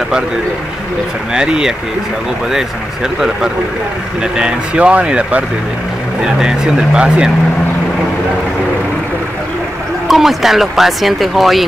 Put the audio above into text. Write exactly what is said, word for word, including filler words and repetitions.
La parte de, de enfermería que se ocupa de eso, ¿no es cierto? La parte de, de la atención y la parte de, de la atención del paciente. ¿Cómo están los pacientes hoy?